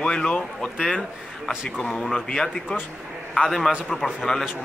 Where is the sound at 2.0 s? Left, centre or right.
Centre.